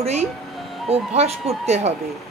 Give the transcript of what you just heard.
করেই অভ্যাস করতে হবে।